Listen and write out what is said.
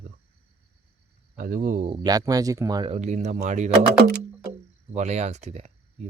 ಅದು black magic ಮಾಡಿರೋ ವಲಯ ಅನಿಸ್ತಿದೆ. ಈ.